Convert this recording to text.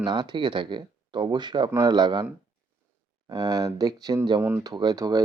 না থেকে থাকে তো অবশ্যই আপনারা লাগান। দেখছেন যেমন থোকায় থোকায়।